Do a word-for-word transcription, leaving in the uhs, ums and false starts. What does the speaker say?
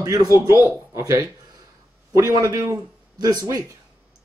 Beautiful goal, okay? What do you want to do this week?